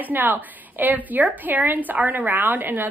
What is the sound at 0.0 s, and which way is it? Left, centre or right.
A woman's voice, right.